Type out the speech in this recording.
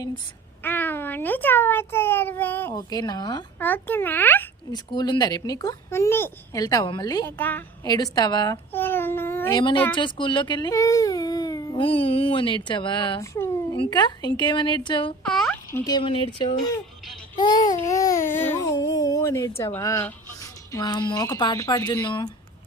అవును, చదువుతారు. ఓకేనా? ఓకేనా? నీ స్కూల్ ఉందా రేపు నీకు? ఉంది. వెళ్తావా మళ్ళీ? ఏడుస్తావా? ఏమని ఏడ్చావు స్కూల్లోకి వెళ్ళి? ఊ ఊ అని ఏడ్చావా? ఇంకా ఇంకేమని ఏడ్చావు? ఇంకేమని ఏడ్చావు? ఊ, ఊ, ఊ అని ఏడ్చావా? వామ్మో, ఒక పాట పాడు జున్ను.